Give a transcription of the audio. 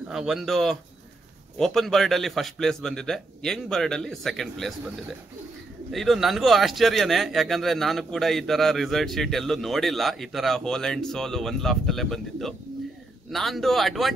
ಒಂದು open ಬರ್ಡಲ್ಲಿ first place ಬಂದಿದೆ, Young ಬರ್ಡಲ್ಲಿ second place ಬಂದಿದೆ. ಇದು ನನಗೂ ಆಶ್ಚರ್ಯನೇ, ಯಾಕಂದರೆ ನಾನು ಕೂಡ ಈ ಥರ ರಿಸಲ್ಟ್ ಶೀಟ್ ಎಲ್ಲೂ ನೋಡಿಲ್ಲ. ಈ ಥರ ಹೋಲ್ ಆ್ಯಂಡ್ ಸೋಲ್ ಒಂದು ಲಾಫ್ಟಲ್ಲೇ ಬಂದಿದ್ದು. ನಂದು ಅಡ್ವಾಂಟೇಜ್.